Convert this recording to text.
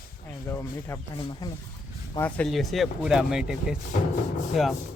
અહીં જો મીઠા પાણીમાં છે ને માછલીઓ છે પૂરા માટે કે જો આમ.